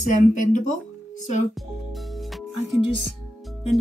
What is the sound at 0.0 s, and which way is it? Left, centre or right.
Speech, left.